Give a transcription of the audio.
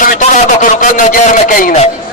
Amit tovább akarunk adni a gyermekeinknek.